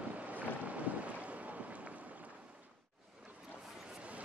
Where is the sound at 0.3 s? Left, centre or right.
Right.